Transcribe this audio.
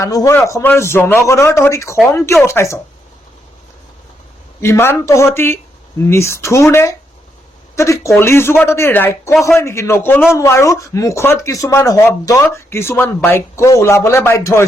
মানুহৰ, অসমৰ জনগণৰ তহঁতি খং কিয় উঠাইছ? ইমান তহঁতি নিষ্ঠুৰ নে? তহঁতি কলি যুগৰ তহঁতি ৰাক্ষস হয় নেকি? নকলেও নোৱাৰো, মুখত কিছুমান শব্দ, কিছুমান বাক্য ওলাবলৈ বাধ্য।